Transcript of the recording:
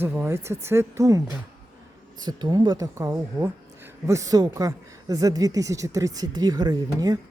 Називається це тумба. Це тумба така, ого, висока, за 2032 гривні.